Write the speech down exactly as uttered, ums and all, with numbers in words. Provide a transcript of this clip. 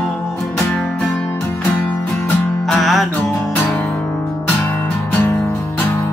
I know.